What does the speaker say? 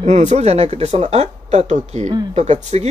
そうじゃなくて、その会った時とか次。